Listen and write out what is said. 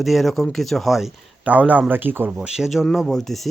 যদি এরকম কিছু হয় তাহলে আমরা কি করব, সেজন্য বলতেছি।